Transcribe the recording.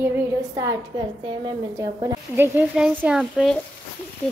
ये video start करते हैं, मैं मिलती हूँ आपको। देखिए फ्रेंड्स, यहाँ पे।